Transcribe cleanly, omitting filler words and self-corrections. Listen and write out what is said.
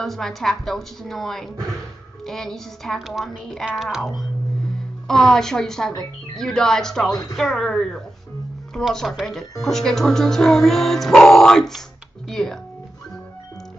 Knows my attack though, which is annoying. And uses tackle on me. Ow. Oh, I show you tackle. You died, Starly. Come on, Starfainted. Crush get 22 experience points! Yeah.